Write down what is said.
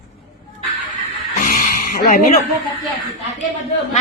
อร่อยไหมลูก มา